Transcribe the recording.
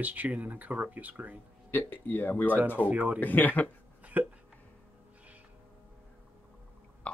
Just tune in and cover up your screen. Yeah, we won't talk. Turn off the audio. Yeah.